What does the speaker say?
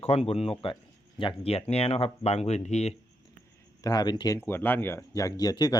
ค่อนบนนกก็อยากเหยียดแน่เนาะครับ บางพื้นที่ แต่ถ้าเป็นเทนกวดลั่นก็อยากเหยียดคือกัน